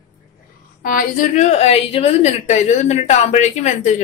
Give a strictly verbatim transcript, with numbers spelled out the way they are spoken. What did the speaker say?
ആ ഇതൊരു ഇരുപത് മിനിറ്റ് ഇരുപത് മിനിറ്റ് ആകുമ്പോഴേക്കും വെന്ത്.